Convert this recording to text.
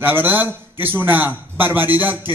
La verdad que es una barbaridad que